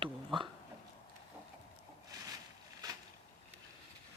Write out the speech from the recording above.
Готова.